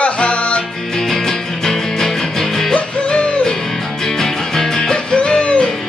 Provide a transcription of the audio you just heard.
Heart. Woohoo! Woohoo!